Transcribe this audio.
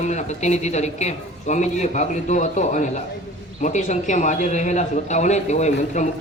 પ્રતિનિધિ તરીકે સ્વામીજીએ ભાગ લીધો હતો અને મોટી સંખ્યામાં હાજર રહેલા શ્રોતાઓને તેઓએ મંત્રમુગ્ધ.